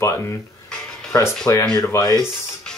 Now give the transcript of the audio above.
button, press play on your device.